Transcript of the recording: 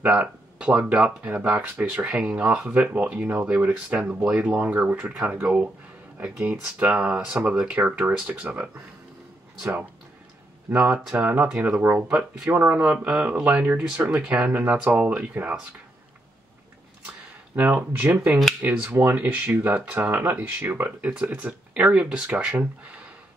that plugged up and a backspacer hanging off of it, well, you know they would extend the blade longer, which would kind of go against some of the characteristics of it. So, not the end of the world, but if you want to run a lanyard, you certainly can, and that's all that you can ask. Now, jimping is one issue that, not issue, but it's an area of discussion.